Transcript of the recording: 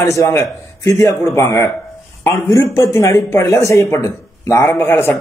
என்ன செய்வாங்க, ஃபிதியா கொடுப்பாங்க. அவன் விருப்பத்தின் அடிப்படையில் அது செய்யப்பட்டது. இந்த ஆரம்பகால.